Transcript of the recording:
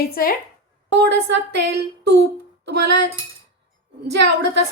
घ्यायचंय. थोडंसं तेल, तूप, तुम्हाला जे आवडत असेल.